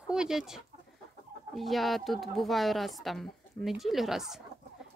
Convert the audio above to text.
Ходять. Я тут буваю раз там в неділю, раз.